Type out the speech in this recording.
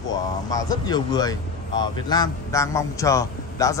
Mà rất nhiều người ở Việt Nam đang mong chờ đã.